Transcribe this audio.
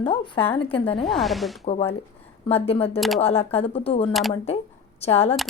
Fan కిందనే ఆరబెట్టుకోవాలి. మధ్య మధ్యలో అలా కదుపుతూ ఉన్నామంటే చాలా.